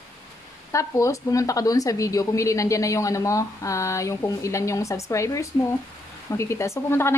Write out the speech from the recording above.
Tapos, pumunta ka doon sa video, pumili, nandiyan na yung ano mo, yung kung ilan yung subscribers mo, makikita. So, pumunta ka.